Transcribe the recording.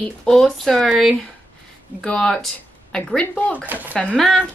We also got a grid book for math.